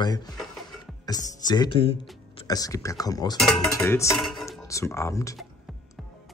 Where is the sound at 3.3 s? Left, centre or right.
Centre.